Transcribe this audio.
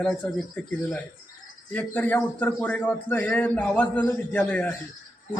व्यक्त केलेला आहे. एकतर या उत्तर कोरेगावातलं हे नावाजलेलं विद्यालय आहे.